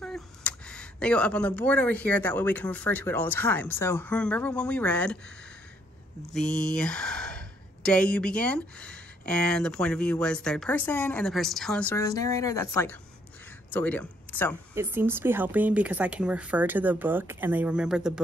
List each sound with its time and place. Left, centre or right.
0.0 s speech: centre
6.3 s speech: centre
14.7 s speech: centre